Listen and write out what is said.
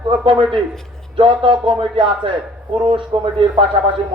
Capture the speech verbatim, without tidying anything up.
Committee, যত committee আছে, পুরুষ কমিটির পাশাপাশি।